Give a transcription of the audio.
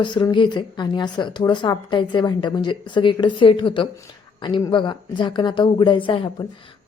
पसरून घ्यायचं आणि असं थोडंसं आपटायचं आहे भांडं, म्हणजे सगळीकडे सेट होतं. आणि बघा, झाकण आता उघडायचं आहे आपण.